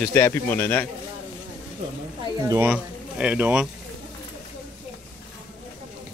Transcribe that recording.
To stab people in the neck. How you doing? How you doing?